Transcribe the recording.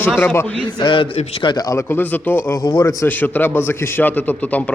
Що треба, чекайте, але коли за то говориться, що треба захищати, тобто там.